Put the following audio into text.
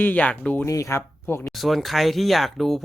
ที่อยากดูนี่ครับพวกนี้ส่วนใครที่อยากดู